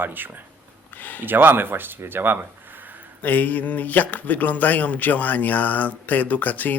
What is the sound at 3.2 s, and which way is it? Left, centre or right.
Speech, left.